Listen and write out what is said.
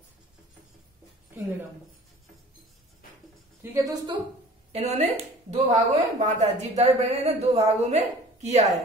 Kingdom. ठीक है दोस्तों, इन्होंने दो भागों में बांटा, जीवधारी वर्गीकरण दो भागों में किया है।